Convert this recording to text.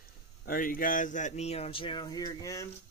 Alright, you guys, that Neon channel here again.